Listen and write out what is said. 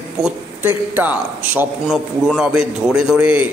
প্রত্যেকটা স্বপ্ন পূরণ হবে ধরে ধরে।